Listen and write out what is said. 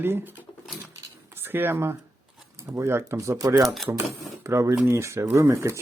Схема, або як там за порядком правильніше, вимикач.